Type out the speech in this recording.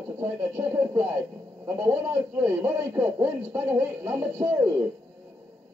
To take the checkered flag. Number 103, Murray Cook wins bagger heat number 2.